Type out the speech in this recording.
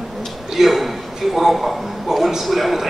اليهود في أوروبا، وهو المسؤول عن وضع.